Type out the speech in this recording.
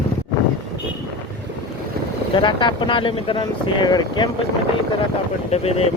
तर आता आपण आलो मित्रांनो सिंहगड कॅम्पसमध्ये. तर आता आपण डबे.